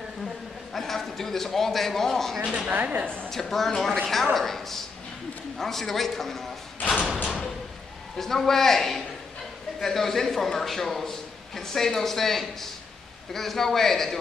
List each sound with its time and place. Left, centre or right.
0.7 s a man's voice: centre
2.4 s speech: right
2.7 s speech: right
3.3 s a man's voice: centre
8.2 s a man's voice: centre